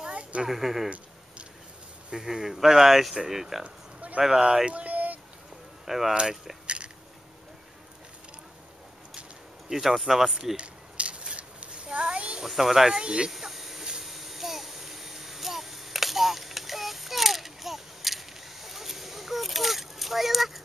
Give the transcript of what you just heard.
バイバイして、ゆうちゃん。バイバイって。バイバイして。ゆうちゃんお砂場好き？お砂場大好き？これは。